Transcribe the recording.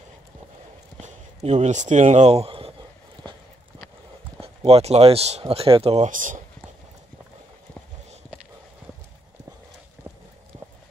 You will still know what lies ahead of us.